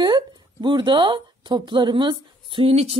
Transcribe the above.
Burada toplarımız suyun içinde.